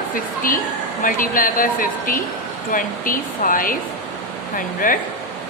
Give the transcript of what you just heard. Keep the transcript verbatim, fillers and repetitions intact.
Fifty multiply by fifty, twenty five hundred.